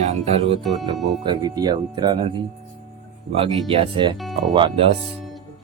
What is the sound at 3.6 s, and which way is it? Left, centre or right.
Speech, centre.